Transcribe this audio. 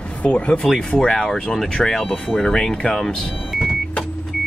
Hopefully 4 hours on the trail before the rain comes.